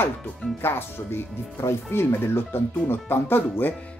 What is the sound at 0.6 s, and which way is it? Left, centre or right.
Speech, left.